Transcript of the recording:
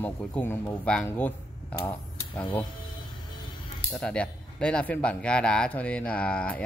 Màu cuối cùng là màu vàng gold. Đó, vàng gold rất là đẹp. Đây là phiên bản ga đá cho nên là.